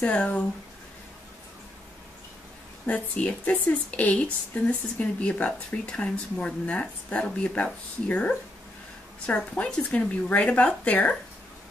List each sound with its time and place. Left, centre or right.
0.0 s speech: centre
2.9 s speech: centre
9.6 s speech: centre